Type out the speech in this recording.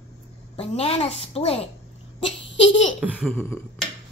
Banana split.